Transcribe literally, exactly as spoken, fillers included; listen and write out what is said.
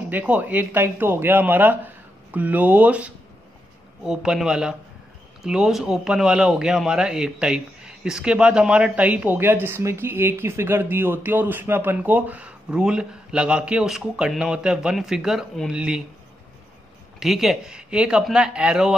देखो एक टाइप तो हो गया हमारा क्लोज ओपन वाला, क्लोज ओपन वाला हो गया हमारा एक टाइप। इसके बाद हमारा टाइप हो गया जिसमें कि एक ही फिगर दी होती है और उसमें अपन को रूल लगा के उसको करना होता है, one figure only, ठीक है। एक अपना एरो।